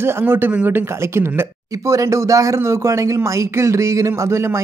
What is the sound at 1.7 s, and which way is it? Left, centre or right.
Speech, right.